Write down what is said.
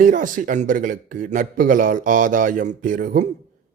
ராசி அன்பர்களுக்கு நட்புகளால் ஆதாயம் பெருகும்.